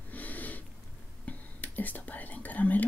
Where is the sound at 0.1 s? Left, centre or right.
Left.